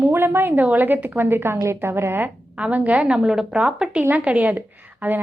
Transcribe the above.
மூலமாக இந்த உலகத்துக்கு வந்திருக்காங்களே தவிர அவங்க நம்மளோட ப்ராப்பர்ட்டிலாம் கிடையாது. அதை.